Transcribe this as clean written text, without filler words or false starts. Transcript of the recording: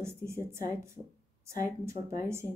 Dass diese Zeiten vorbei sind.